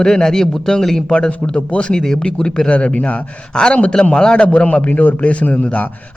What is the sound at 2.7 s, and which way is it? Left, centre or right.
Speech, left.